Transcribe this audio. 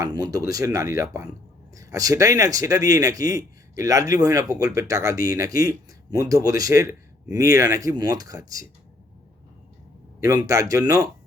মধ্যপ্রদেশের নারীরা পান। আর সেটা দিয়েই নাকি এই লাডলি বহিনা প্রকল্পের টাকা দিয়ে নাকি মধ্যপ্রদেশের মেয়েরা নাকি মদ খাচ্ছে এবং তার জন্য।